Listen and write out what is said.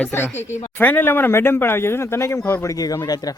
Finally અમારા madam પણ આવી ગયા છે ને. તને કેમ ખબર પડી ગઈ કે અમે કાતરા?